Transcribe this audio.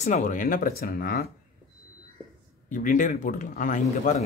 பிரச்சனை வரும். என்ன பிரச்சனைனா, இப்படி இன்டெகிரேட் போட்டுக்கலாம். ஆனால் இங்கே பாருங்கள்.